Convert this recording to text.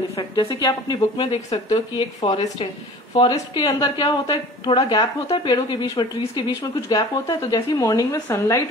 Effect. जैसे कि आप अपनी बुक में देख सकते हो कि एक फॉरेस्ट है, फॉरेस्ट के अंदर क्या होता है, थोड़ा गैप होता है पेड़ों के बीच में, ट्रीज के बीच में कुछ गैप होता है। तो जैसे ही मॉर्निंग में सनलाइट